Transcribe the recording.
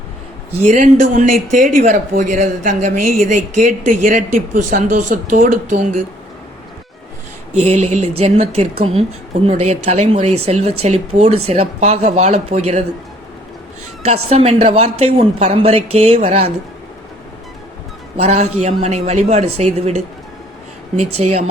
இரண்டு உன்னை தேடி வரப்போகிறது தங்கமே. இதை கேட்டு இரட்டிப்பு சந்தோஷத்தோடு தூங்கு. ஏழு ஏழு ஜென்மத்திற்கும் உன்னுடைய தலைமுறை செல்வச் செழிப்போடு சிறப்பாக வாழப்போகிறது. கஷ்டம் என்ற வார்த்தை உன் பரம்பரைக்கே வராது. வராகி அம்மனை வழிபாடு செய்துவிடு. நிச்சயமாக.